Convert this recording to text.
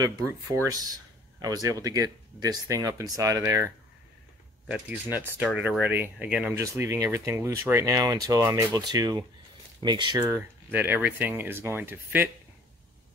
Brute force, I was able to get this thing up inside of there. Got these nuts started already. Again, I'm just leaving everything loose right now until I'm able to make sure that everything is going to fit.